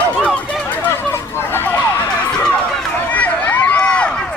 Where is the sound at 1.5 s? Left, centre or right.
Left.